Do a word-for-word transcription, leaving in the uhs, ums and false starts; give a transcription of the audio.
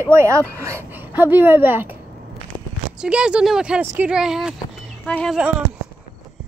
Wait, I'll, I'll be right back. So you guys don't know what kind of scooter I have. I have um.